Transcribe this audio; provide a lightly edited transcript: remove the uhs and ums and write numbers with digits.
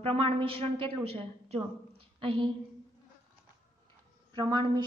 પ્રમાણ મિશ્રણ કેટલું છે? જો અહીં પ્રમાણ.